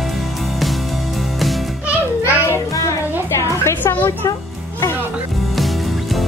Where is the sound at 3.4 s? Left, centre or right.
Left.